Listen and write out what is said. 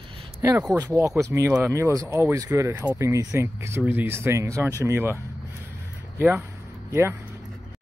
And of course, walk with Mila. Mila's always good at helping me think through these things, aren't you, Mila? Yeah? Yeah?